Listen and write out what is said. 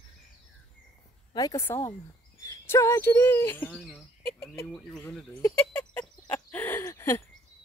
Like a song. Tragedy! Yeah, I know. I knew what you were going to do.